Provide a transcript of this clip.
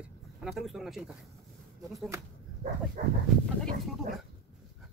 А на вторую сторону вообще никак. В одну сторону. Ой, отдавить здесь неудобно.